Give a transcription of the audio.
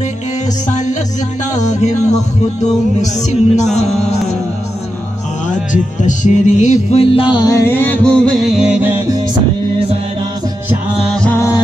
ऐसा लगता है मखदूम सिमनान आज तशरीफ लाए हुए हैं सरवरा शाह।